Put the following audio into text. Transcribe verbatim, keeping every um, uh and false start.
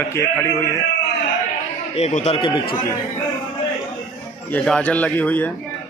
एक खड़ी हुई है, एक उतर के बिक चुकी है। ये गाजर लगी हुई है।